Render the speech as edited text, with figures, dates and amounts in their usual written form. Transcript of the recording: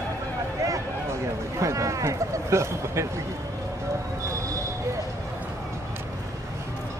हो गया भाई।